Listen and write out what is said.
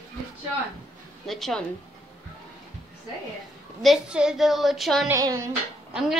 Lechon. Lechon. Say it. This is the lechon, and I'm gonna.